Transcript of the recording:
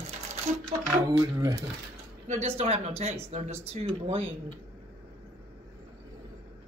I wouldn't really. No, just don't have no taste. They're just too bland.